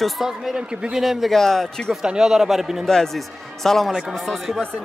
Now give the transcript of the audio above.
استاد می‌ریم که ببینیم دیگه چی گفتنیا داره برای بیننده عزیز. سلام علیکم استاد، خوب هستین؟